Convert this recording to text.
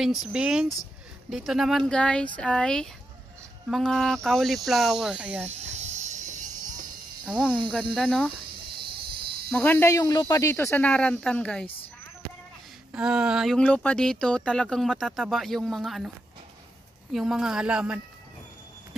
Beans. Dito naman guys ay mga cauliflower. Ayan. Oh, ang ganda, no? Maganda yung lupa dito sa Narantan, guys. Yung lupa dito talagang matataba yung mga ano, yung mga halaman.